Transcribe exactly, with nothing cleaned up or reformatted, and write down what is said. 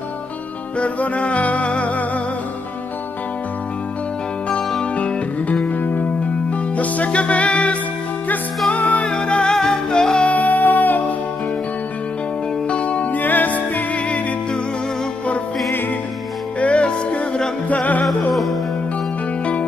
perdonar. Yo sé que ves que estoy orando. Mi espíritu por fin es quebrantado.